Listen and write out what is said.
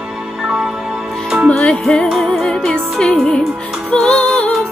My head is singing for.